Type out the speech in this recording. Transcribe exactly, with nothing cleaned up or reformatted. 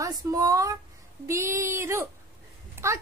Once more, biru.